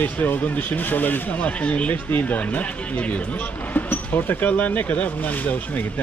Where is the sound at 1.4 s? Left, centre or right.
Left.